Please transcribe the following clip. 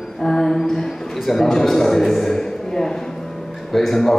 And he's an understudy, isn't he? Yeah. But he's in love.